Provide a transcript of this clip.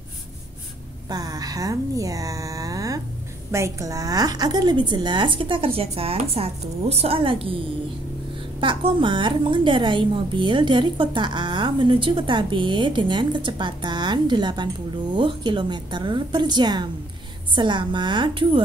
Paham ya? Baiklah, agar lebih jelas kita kerjakan satu soal lagi. Pak Komar mengendarai mobil dari kota A menuju kota B dengan kecepatan 80 km per jam selama 2